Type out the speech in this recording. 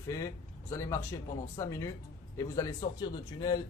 Fait, vous allez marcher pendant 5 minutes et vous allez sortir du tunnel.